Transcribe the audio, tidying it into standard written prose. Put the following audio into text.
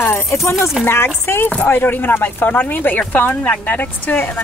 It's one of those MagSafe. Oh, I don't even have my phone on me, but your phone magnetics to it, and then